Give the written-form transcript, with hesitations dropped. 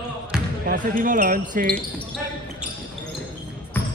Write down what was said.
白色天波兩次。